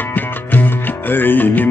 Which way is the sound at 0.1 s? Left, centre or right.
Left.